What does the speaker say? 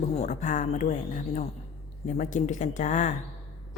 โหระพามาด้วยนะพี่น้อง เดี๋ยวมากินด้วยกันจ้า